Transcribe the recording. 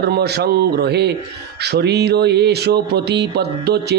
সংগ্রহে শরীর এষ প্রতিপদ্যতে।